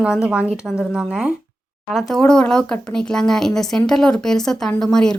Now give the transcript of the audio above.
வந்து வாங்கிட்டு வந்திருந்தோங்க. பழத்தோடு ஓரளவுக்கு கட் பண்ணிக்கலாங்க. இந்த சென்டரில் ஒரு பெருசாக தண்டு மாதிரி இருக்கும்.